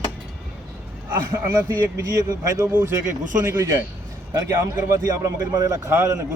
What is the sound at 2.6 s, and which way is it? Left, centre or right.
A man's voice, right.